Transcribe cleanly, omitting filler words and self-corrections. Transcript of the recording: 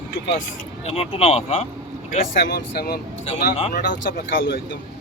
Octopus. এমন tuna মাছ না? এটা salmon, salmon. Salmon না? টুনাটা হচ্ছে আপনার কালো একদম।